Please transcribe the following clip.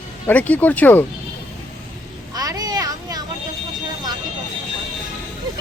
আরে কি করছো? আরে আমি আমার চশমা ছাড়া মাকে চশমা পরাচ্ছি।